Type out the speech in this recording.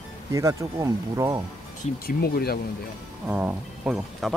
얘가 조금 물어. 뒷목을 잡으면 돼요. 어이구.